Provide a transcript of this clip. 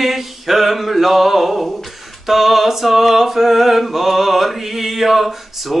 Laut das Ave Maria so.